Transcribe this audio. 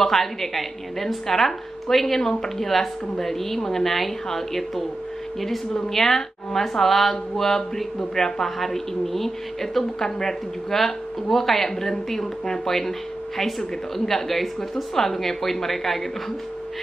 Kali deh kayaknya. Dan sekarang gue ingin memperjelas kembali mengenai hal itu. Jadi sebelumnya, masalah gue break beberapa hari ini itu bukan berarti juga gue kayak berhenti untuk ngepoin Haisu gitu. Enggak guys, gue tuh selalu ngepoin mereka gitu.